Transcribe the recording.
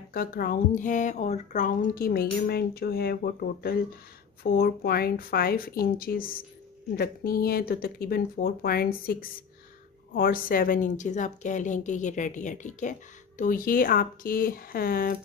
का क्राउन है और क्राउन की मेजरमेंट जो है वो टोटल 4.5 इंचेस रखनी है, तो तकरीबन 4.6 और 7 इंचेस आप कह लें कि ये रेडी है, ठीक है। तो ये आपके।